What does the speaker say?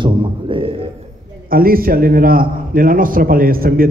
Insomma, Alice si allenerà nella nostra palestra in via.